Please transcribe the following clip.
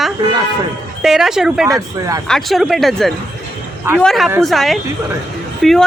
1300 रुपये डझन, 800 रुपये dozen. Pure हापूस आहे, प्युअर.